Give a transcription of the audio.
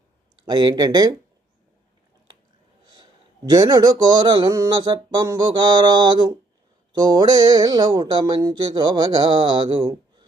అవి ఏంటంటే, జనుడు కోరలున్న సర్పంబు కారాదు, తోడేళ్ళవుట మంచి త్రోవగాదు.